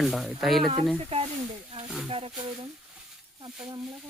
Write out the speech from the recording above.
ഉണ്ടോ ഈ തൈലത്തിന്? ആവശ്യക്കാരുണ്ട്, ആവശ്യക്കാരൊക്കെ വരും. അപ്പൊ നമ്മൾ.